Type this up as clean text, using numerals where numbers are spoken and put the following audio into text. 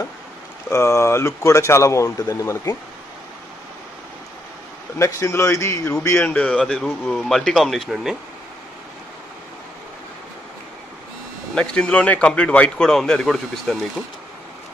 Look కూడా చాలా బాగుంటుందండి మనకి. నెక్స్ట్ ఇందులో ఇది రూబీ అండ్ అదే మల్టీ కాంబినేషన్ అండి. నెక్స్ట్ ఇందులోనే కంప్లీట్ వైట్ కూడా ఉంది, అది కూడా చూపిస్తాను మీకు.